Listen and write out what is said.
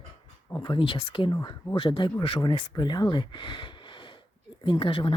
Опа, він зараз кинув. Боже, дай Боже, що вони спиляли. Він каже, вона.